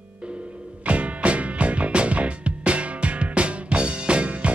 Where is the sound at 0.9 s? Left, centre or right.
Right.